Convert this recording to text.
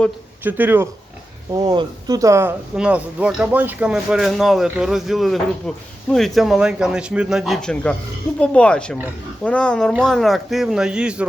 От чотирьох. От, тут у нас два кабанчика ми перегнали, то розділили групу. Ну і ця маленька нечмитна дівчинка. Ну, побачимо. Вона нормальна, активна, їсть.